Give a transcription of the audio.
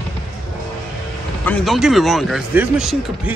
I mean, don't get me wrong, guys. This machine could pay